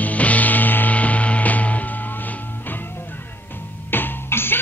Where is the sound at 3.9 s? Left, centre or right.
Left.